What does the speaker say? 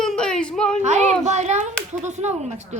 Yanındayız manyak. Hayır, bayrağımızın totosuna vurmak istiyorum.